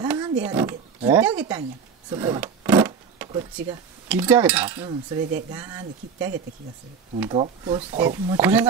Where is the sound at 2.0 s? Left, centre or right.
Centre.